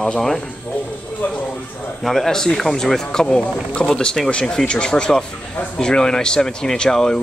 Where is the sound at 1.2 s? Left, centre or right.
Left.